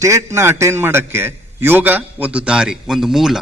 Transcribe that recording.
ಸ್ಟೇಟ್ನ attain ಮಾಡಕ್ಕೆ ಯೋಗ ಒಂದು ದಾರಿ, ಒಂದು ಮೂಲ.